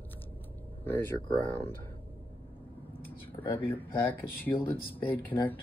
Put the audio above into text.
There's your ground. So grab your pack of shielded spade connectors.